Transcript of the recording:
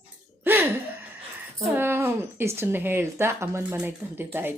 ಇಷ್ಟನ್ನು ಹೇಳ್ತಾ ಅಮ್ಮನ ಮನೆಗೆ ಬಂದಿದ್ದಾಯ್ತು.